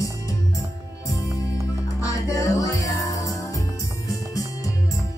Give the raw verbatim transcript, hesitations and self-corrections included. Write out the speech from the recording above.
අද ඔයා.